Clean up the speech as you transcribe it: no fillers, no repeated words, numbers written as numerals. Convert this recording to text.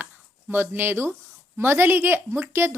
ಮೊದಲನೇದು, ಮೊದಲಿಗೆ ಮುಖ್ಯ.